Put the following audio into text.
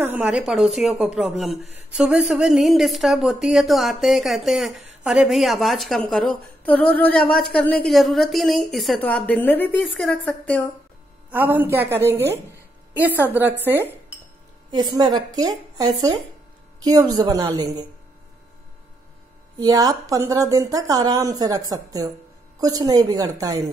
हमारे पड़ोसियों को प्रॉब्लम, सुबह सुबह नींद डिस्टर्ब होती है तो आते हैं कहते हैं अरे भाई आवाज कम करो, तो रोज रोज आवाज करने की जरूरत ही नहीं, इसे तो आप दिन में भी पीस के रख सकते हो। अब हम क्या करेंगे, इस अदरक से इसमें रख के ऐसे क्यूब्स बना लेंगे। ये आप 15 दिन तक आराम से रख सकते हो, कुछ नहीं बिगड़ता इनका।